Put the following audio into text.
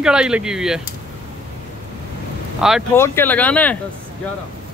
कढ़ाई लगी हुई है, आज ठोक के लगाना है। 10 11।